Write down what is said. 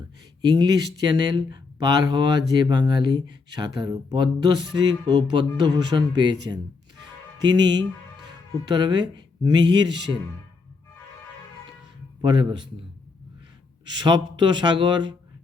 English channel পার হওয়া যে বাঙালি সাঁতারু পদ্মশ্রী ও পদ্মভূষণ পেয়েছেন তিনি? উত্তর হবে মিহির সেন। পরের প্রশ্ন, সপ্তসাগর।